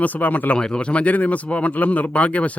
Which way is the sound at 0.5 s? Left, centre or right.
Centre.